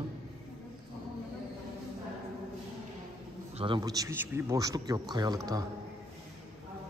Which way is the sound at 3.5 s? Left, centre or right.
Centre.